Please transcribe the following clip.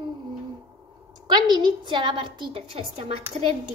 Quando inizia la partita, cioè stiamo a 3 di